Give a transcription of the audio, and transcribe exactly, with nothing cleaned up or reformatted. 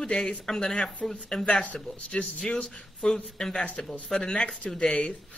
Days, I'm gonna have fruits and vegetables, just juice, fruits, and vegetables. For the next two days,